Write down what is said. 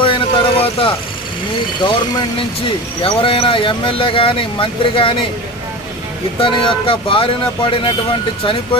తర్వాత మీ గవర్నమెంట్ నుంచి ఎవరైనా ఎమ్మెల్యే కానీ మంత్రి కానీ ఇతని యొక్క బారిన పడినటువంటి చనిపోయిన.